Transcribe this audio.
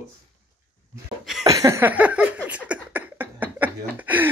Yeah.